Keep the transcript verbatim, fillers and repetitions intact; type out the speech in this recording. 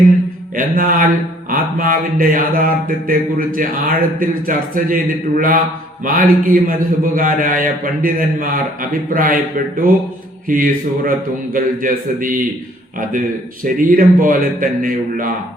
എന്നാൽ ആത്മാവിന്റെ യാഥാർത്ഥ്യത്തെക്കുറിച്ച് ആഴത്തിൽ ചർച്ച ചെയ്തിട്ടുള്ള മാലിക്കി മദ്ഹബുകാരായ പണ്ഡിതന്മാർ അഭിപ്രായപ്പെട്ടു, ഹി സൂറത്തുങ്കൽ ജസദി, അത് ശരീരം പോലെ തന്നെയുള്ള.